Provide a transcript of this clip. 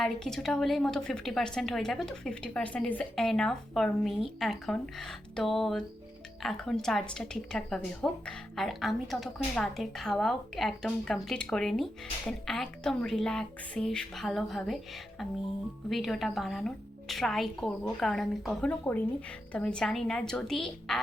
আর কিছুটা হলেই মতো 50% হয়ে যাবে। তো 50% is enough for me এখন। তো এখন চার্জটা ঠিকঠাকভাবে হোক, আর আমি ততক্ষণ রাতের খাওয়াও একদম কমপ্লিট করে নিই। দেন একদম রিল্যাক্সে ভালোভাবে আমি ভিডিওটা বানানোর ট্রাই করব, কারণ আমি কখনো করিনি, তো আমি জানি না যদি।